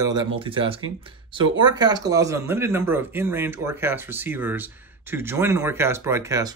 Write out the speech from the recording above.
All that multitasking. So Auracast allows an unlimited number of in-range Auracast receivers to join an Auracast broadcast